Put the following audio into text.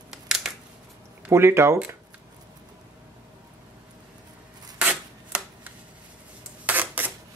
Pull it out.